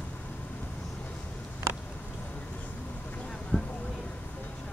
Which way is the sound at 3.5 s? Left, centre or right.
Left.